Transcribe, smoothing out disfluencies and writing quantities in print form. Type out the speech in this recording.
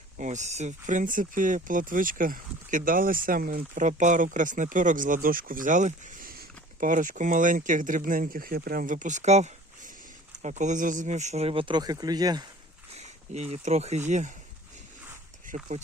Ось, в принципі, плотвичка кидалася, ми про пару краснопьорок з ладошку взяли. Парочку маленьких, дрібненьких я прям випускав. А коли зрозумів, що риба трохи клює і трохи є, то вже потім.